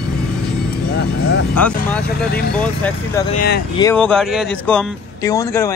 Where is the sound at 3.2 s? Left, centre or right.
Centre.